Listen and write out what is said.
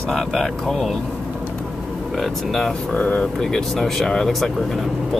It's not that cold, but it's enough for a pretty good snow shower. It looks like we're gonna pull